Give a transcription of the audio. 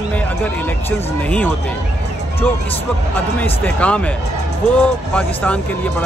में अगर इलेक्शंस नहीं होते, जो इस वक्त अदम इस्तेहकाम है वो पाकिस्तान के लिए बड़ा।